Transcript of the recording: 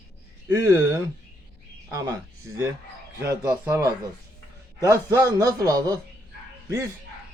Üzülün ama size güzel dersler vereceğiz. Dersler nasıl vereceğiz? Biz